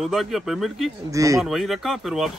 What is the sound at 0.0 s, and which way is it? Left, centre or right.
Speech, centre.